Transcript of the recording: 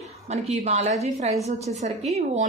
మనకి ఈ బాలాజీ ప్రైస్ వచ్చేసరికి.